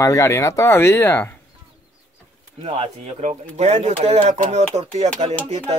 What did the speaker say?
Margarina todavía. No, así yo creo que... ¿Quién de ustedes ha comido tortilla calientita?